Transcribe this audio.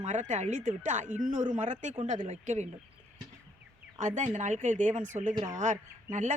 மரத்தை அழித்து விட்டு இன்னொரு மரத்தை கொண்டு அதில் வைக்க வேண்டும். அதுதான் இந்த நாட்கள் தேவன் சொல்லுகிறார். நல்ல.